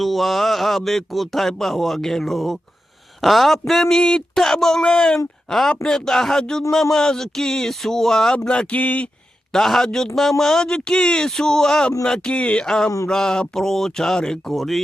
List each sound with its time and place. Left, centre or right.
0.0 s speech: centre
8.7 s speech: left
9.5 s speech: centre